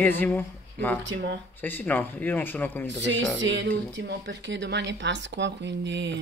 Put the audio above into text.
Ennesimo, ma L'ultimo. Sì, no, io non sono convinto che sarà Sì, l'ultimo. L'ultimo, perché domani è Pasqua, quindi.